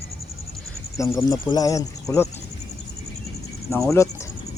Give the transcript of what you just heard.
Langgam na pula, ayan. Kulot. Nangulot.